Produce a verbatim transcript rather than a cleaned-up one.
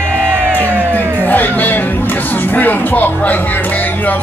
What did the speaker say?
Anything can Hey, man, this is real talk right here, man. You know what I'm